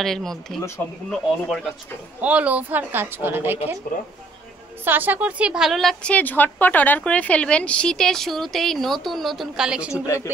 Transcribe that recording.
এর মধ্যে এগুলো সম্পূর্ণ অল ওভার কাজ করা, অল ওভার কাজ করা, দেখেন। সো আশা করছি ভালো লাগছে, ঝটপট অর্ডার করে ফেলবেন। শীতের শুরুতেই নতুন নতুন কালেকশনগুলো।